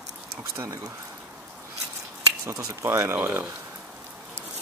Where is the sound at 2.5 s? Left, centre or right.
Right.